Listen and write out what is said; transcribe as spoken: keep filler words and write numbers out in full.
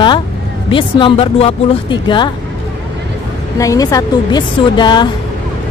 Bis nomor dua puluh tiga. Nah, ini satu bis sudah.